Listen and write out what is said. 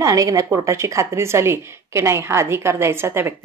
आणि कोर्टाची खात्री झाली की नाही, हा अधिकार द्यायचा त्या व्यक्ती.